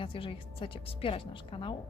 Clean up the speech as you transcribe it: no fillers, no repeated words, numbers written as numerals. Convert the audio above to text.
Jeżeli chcecie wspierać nasz kanał,